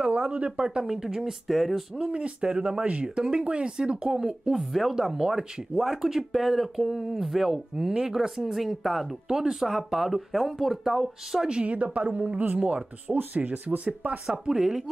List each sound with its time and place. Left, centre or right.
0.0 s a sound: right
0.8 s speech: centre
1.5 s speech: centre
2.0 s speech: right
4.6 s speech: centre
11.4 s a woman's voice: right
14.3 s speech: centre